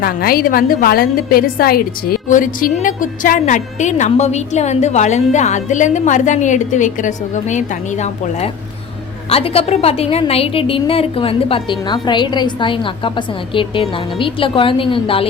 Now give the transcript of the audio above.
இது வந்து வளர்ந்து பெருசாயிடுச்சு. ஒரு சின்ன குச்சா நட்டு நம்ம வீட்டில் வந்து வளர்ந்து அதுலேருந்து மருதாணி எடுத்து வைக்கிற சுகமே தனி தான் போல். அதுக்கப்புறம் பார்த்தீங்கன்னா நைட்டு டின்னருக்கு வந்து பார்த்தீங்கன்னா ஃப்ரைட் ரைஸ் தான் எங்கள் அக்கா பசங்க கேட்டே இருந்தாங்க. வீட்டில் குழந்தைங்க இருந்தாலே.